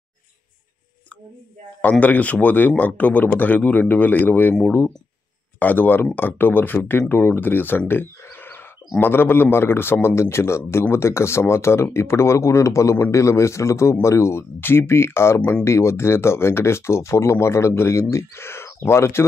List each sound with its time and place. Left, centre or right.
1.8 s a man's voice: left
5.6 s a man's voice: left
7.9 s a sound: left
9.0 s a man's voice: left